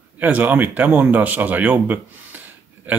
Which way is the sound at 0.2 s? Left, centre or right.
Right.